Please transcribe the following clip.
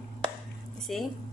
You see?